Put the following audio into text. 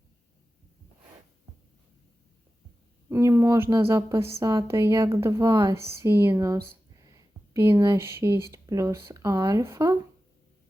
І можна записати як 2 синус пі на 6 плюс альфа.